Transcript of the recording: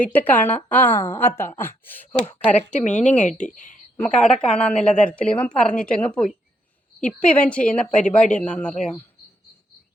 വീട്ടിൽ കാണാം. ആ അതാ, ഓ കറക്റ്റ് മീനിങ് കിട്ടി. നമുക്ക് അവിടെ കാണാമെന്നുള്ള തരത്തിൽ ഇവൻ പറഞ്ഞിട്ടങ്ങ് പോയി. ഇപ്പം ഇവൻ ചെയ്യുന്ന പരിപാടി എന്താണെന്നറിയോ?